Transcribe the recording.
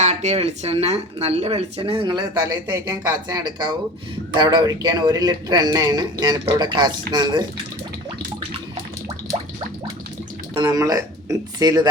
ആട്ടിയ വെളിച്ചെണ്ണ, നല്ല വെളിച്ചെണ്ണ നിങ്ങൾ തലയിൽ തേക്കാൻ കാച്ചാൻ എടുക്കാവൂ. ഇതവിടെ ഒഴിക്കുകയാണ്. 1 ലിറ്റർ എണ്ണയാണ് ഞാനിപ്പോൾ ഇവിടെ കാച്ചുന്നത്. നമ്മൾ മിക്സിയിൽ.